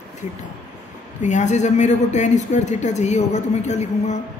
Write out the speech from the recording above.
theta. तो यहाँ से जब मेरे को tan square theta चाहिए होगा तो मैं क्या लिखूँगा?